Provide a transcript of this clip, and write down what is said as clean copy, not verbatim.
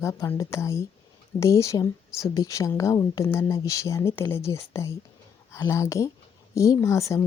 పండుతాయి, దేశం సుభిక్షంగా ఉంటుందన్న విషయాన్ని తెలియజేస్తాయి. అలాగే ఈ మాసం.